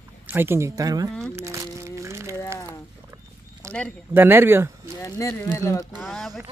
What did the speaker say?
Hay que inyectar, ¿va? A mí me da alergia. Da nervio. Me da nervio ver la vacuna. Ah, pues.